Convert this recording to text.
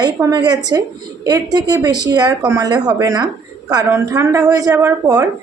কমে গেছে, এর থেকে বেশি আর কমালে হবে না, কারণ ঠান্ডা হয়ে যাওয়ার পর।